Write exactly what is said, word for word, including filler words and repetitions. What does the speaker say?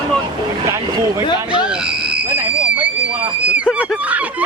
เป็นการขู่เป็นการขู่แล้วไหนมึงบอกไม่กลัว